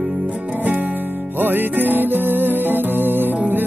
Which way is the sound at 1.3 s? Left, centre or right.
Right.